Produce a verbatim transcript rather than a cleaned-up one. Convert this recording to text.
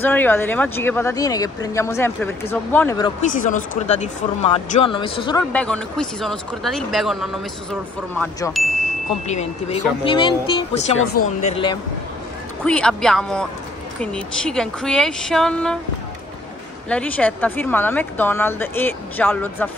Sono arrivate le magiche patatine che prendiamo sempre perché sono buone, però qui si sono scordati il formaggio, hanno messo solo il bacon, e qui si sono scordati il bacon, hanno messo solo il formaggio. Complimenti per i Possiamo- complimenti. Possiamo possiamo- fonderle. Qui abbiamo quindi Chicken Creation, la ricetta firmata McDonald's e giallo zafferano.